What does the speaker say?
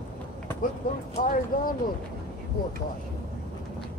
Put those tires on those four tires.